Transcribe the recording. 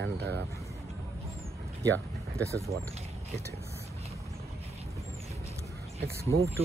And yeah, this is what it is. Let's move to